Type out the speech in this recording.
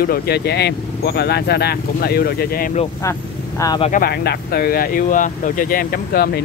Đồ Chơi Trẻ Em, hoặc là Lazada cũng là Yêu Đồ Chơi Trẻ Em luôn. Và các bạn đặt từ yeudochoitrem.com thì.